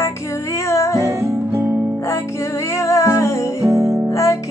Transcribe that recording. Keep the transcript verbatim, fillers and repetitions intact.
Like a river, like a river, like.